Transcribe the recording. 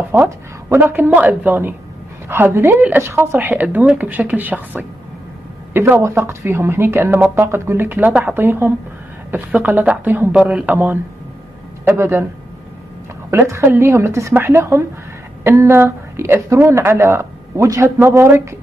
طافت، ولكن ما أذاني. هذولين الأشخاص راح يأذونك بشكل شخصي إذا وثقت فيهم. هني كأنما الطاقة تقول لك لا تعطيهم الثقة، لا تعطيهم بر الأمان أبدا، ولا تخليهم، لا تسمح لهم أن يأثرون على وجهة نظرك.